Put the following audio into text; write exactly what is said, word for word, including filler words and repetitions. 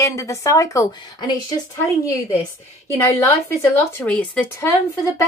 End of the cycle, and it's just telling you this, you know, life is a lottery. It's the turn for the